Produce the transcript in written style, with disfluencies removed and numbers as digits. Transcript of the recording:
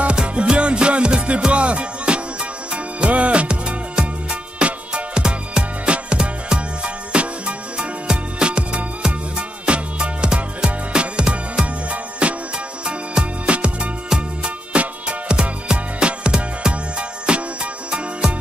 Combien de jeunes baissent les bras? Ouais.